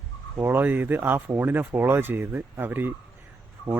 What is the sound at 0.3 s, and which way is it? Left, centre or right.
Speech, right.